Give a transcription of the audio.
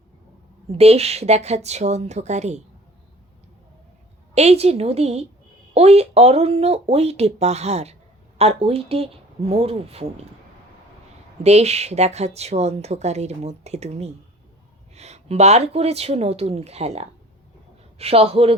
দেশ দেখাচ্ছ অন্ধকারে। এই যে নদী, ওই অরণ্য, ওইটে পাহাড়, আর ওইটে মরুভূমি। দেশ দেখাচ্ছ অন্ধকারের মধ্যে তুমি, বার করেছ নতুন খেলা। শহর।